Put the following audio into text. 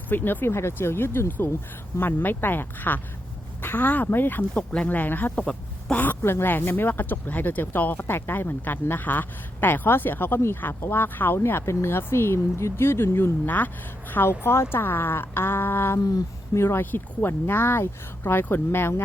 เนื้อฟิล์ม hydrogel ยืดหยุ่นสูง มันไม่แตกค่ะ ถ้าไม่ได้ทำตกแรงๆนะคะตกแบบป๊อกแรงๆเนี่ยไม่ว่ากระจกหรือ hydrogel จอก็แตกได้เหมือนกันนะคะ แต่ข้อเสียเขาก็มีค่ะ เพราะว่าเขาเนี่ยเป็นเนื้อฟิล์มยืดยืดหยุ่นๆนะเขาก็จะ มีรอยขีดข่วนง่าย รอยขนแมวง่าย